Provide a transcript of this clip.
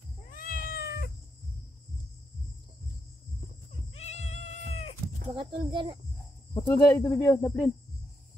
Makatulga na. Matulga dito, bibi, oh, naplin.